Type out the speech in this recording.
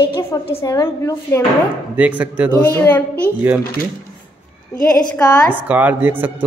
AK-47 blue flame में देख सकते हो दोस्तों, UMP, ये स्कार देख सकते हो।